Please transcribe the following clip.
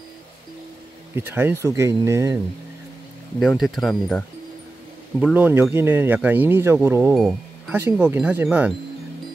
이 자연 속에 있는 네온 테트라입니다. 물론 여기는 약간 인위적으로 하신 거긴 하지만.